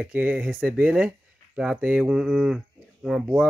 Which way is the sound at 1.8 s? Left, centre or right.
Right.